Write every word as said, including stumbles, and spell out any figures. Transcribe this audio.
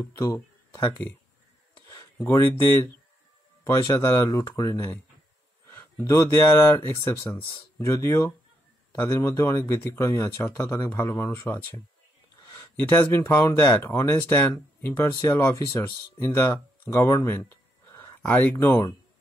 যুক্ত থাকে। গরিবদের পয়সা তারা লুট করে নেয়। Though there are exceptions, যদিও তাদের মধ্যে অনেক ব্যতিক্রমী আছে, অর্থাৎ অনেক ভালো মানুষও আছেন। It has been found that honest and impartial officers in the government are ignored.